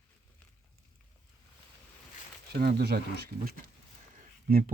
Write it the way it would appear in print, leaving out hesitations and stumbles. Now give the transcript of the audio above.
Ще треба дожати трошки, бо ж не.